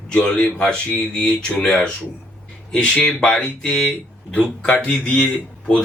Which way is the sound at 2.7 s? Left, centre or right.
Centre.